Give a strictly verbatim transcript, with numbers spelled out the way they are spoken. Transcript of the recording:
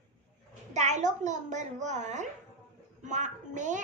Dialogue number one. May.